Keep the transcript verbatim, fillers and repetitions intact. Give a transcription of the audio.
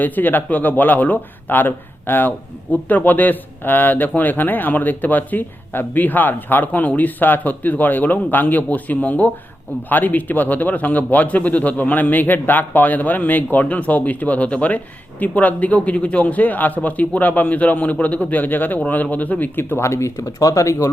রয়েছে, যেটা একটু আগে বলা হলো। তার উত্তরপ্রদেশ, দেখুন এখানে আমরা দেখতে পাচ্ছি বিহার, ঝাড়খণ্ড, উড়িষ্যা, ছত্তিশগড় এগুলো, গাঙ্গেয় পশ্চিমবঙ্গ ভারী বৃষ্টিপাত হতে পারে, সঙ্গে বজ্রবিদ্যুৎ হতে পারে, মানে মেঘের ডাক পাওয়া যেতে পারে, মেঘ গর্জন সহ বৃষ্টিপাত হতে পারে। ত্রিপুরার দিকেও কিছু কিছু অংশে আশেপাশে ত্রিপুরা বা মিজোরাম, মণিপুরের দিকেও দু এক জায়গাতে, অরুণাচল প্রদেশেও বিক্ষিপ্ত ভারী বৃষ্টিপাত। ছ তারিখ হলো।